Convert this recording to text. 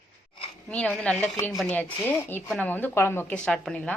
மீனை வந்து நல்லா க்ளீன் பண்ணியாச்சு. இப்போ நம்ம வந்து குழம்பு வைக்க ஸ்டார்ட் பண்ணிடலாம்.